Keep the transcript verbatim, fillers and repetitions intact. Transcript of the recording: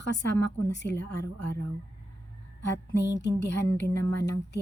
Kasama ko na sila araw-araw. At naiintindihan rin naman ng.